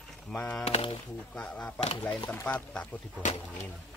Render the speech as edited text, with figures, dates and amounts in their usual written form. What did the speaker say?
Mau buka lapak di lain tempat takut dibohongin.